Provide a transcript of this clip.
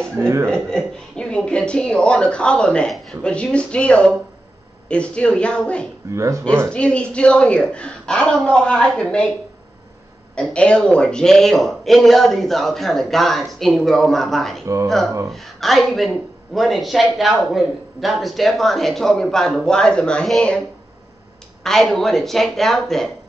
Yeah. You can continue on to call on that, but you still, it's still Yahweh. That's right. He's still here. I don't know how I can make an L or a J or any of these all kind of gods anywhere on my body. I even went and checked out when Dr. Stefan had told me about the Y's in my hand. I even went and checked out that.